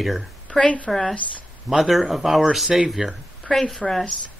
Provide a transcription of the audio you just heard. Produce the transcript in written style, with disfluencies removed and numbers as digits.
Pray for us. Mother of our Savior, Pray for us.